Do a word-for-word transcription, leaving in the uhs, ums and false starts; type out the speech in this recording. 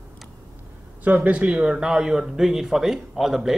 So basically you're now you're doing it for the all the blades.